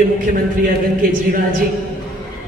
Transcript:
मुख्यमंत्री अरविंद केजरीवाल जी।